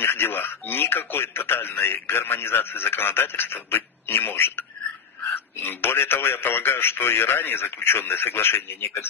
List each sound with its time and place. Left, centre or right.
0.0 s speech: left